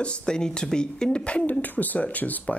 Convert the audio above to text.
They need to be independent researchers by